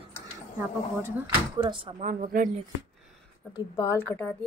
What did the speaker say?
यहाँ पर पहुँच गए, पूरा सामान वगैरह लेकर। अभी बाल कटा दिए।